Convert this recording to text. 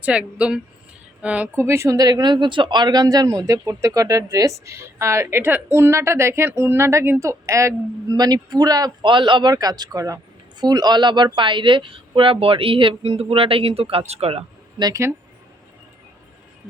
একদম খুবই সুন্দর। এগুলো হচ্ছে অর্গানজার মধ্যে প্রত্যেকটা ড্রেস। আর এটার উন্নাটা দেখেন, উন্নাটা কিন্তু এক মানে পুরা অল ওভার কাজ করা, ফুল অল ওভার পাইরে পুরা বডি কিন্তু পুরাটাই কিন্তু কাজ করা দেখেন।